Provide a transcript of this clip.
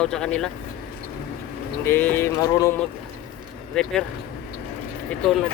Sa kanila. Hindi marunong mag repair. Ito na.